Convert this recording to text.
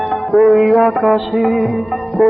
ওই আকাশে।